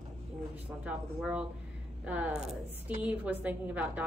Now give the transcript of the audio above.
You're just on top of the world. Steve was thinking about